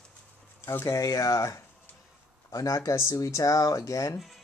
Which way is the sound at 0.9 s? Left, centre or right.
Left.